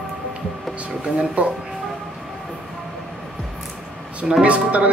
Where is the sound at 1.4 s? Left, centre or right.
Right.